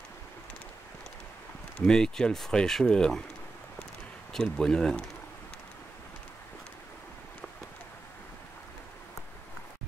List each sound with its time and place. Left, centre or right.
1.8 s speech: centre
4.3 s speech: centre